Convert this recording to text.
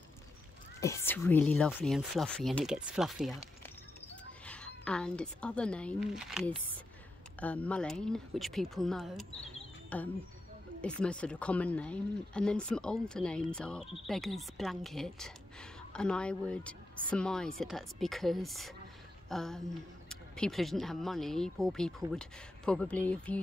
It's really lovely and fluffy, and it gets fluffier. And its other name is mullein, which people know is the most sort of common name. And then some older names are beggar's blanket. And I would surmise that that's because people who didn't have money, poor people, would probably have used